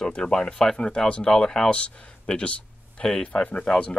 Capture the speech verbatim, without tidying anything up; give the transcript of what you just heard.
So if they're buying a five hundred thousand dollar house, they just pay five hundred thousand